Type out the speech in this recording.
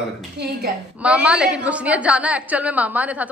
ठीक है। मामा लेकिन कुछ नहीं है, जाना एक्चुअल में मामा ने था।